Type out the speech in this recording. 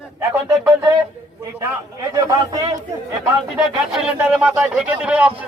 এখন দেখবেন যে এই যে বালতি, এই বালতিটা গ্যাস সিলিন্ডারের মাথায় ঢেকে দিবে।